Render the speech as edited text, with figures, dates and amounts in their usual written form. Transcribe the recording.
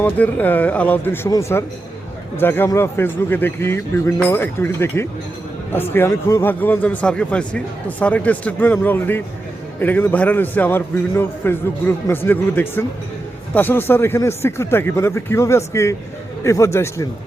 আমাদের আলাউদ্দিন সুমন স্যার, যাকে আমরা ফেসবুকে দেখি, বিভিন্ন অ্যাক্টিভিটি দেখি। আজকে আমি খুবই ভাগ্যবান যে আমি স্যারকে পাইছি। তো স্যার একটা স্টেটমেন্ট আমরা অলরেডি, এটা কিন্তু ভাইরাল হয়েছে, আমার বিভিন্ন ফেসবুক গ্রুপ, মেসেঞ্জার গ্রুপে দেখছেন। তা আসলে স্যার, এখানে সিক্রেটটা কি, মানে আপনি কীভাবে আজকে এই পর্যায়ে আসলেন?